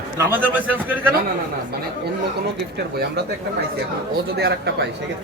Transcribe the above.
আমাদের বই চেঞ্জ করি কেন? না না না না, মানে অন্য কোনো গিফটের বই আমরা তো একটা পাইছি, এখন ও যদি আর একটা পাই সেক্ষেত্রে।